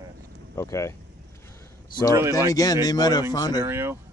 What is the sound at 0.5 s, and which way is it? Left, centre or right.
Speech, centre.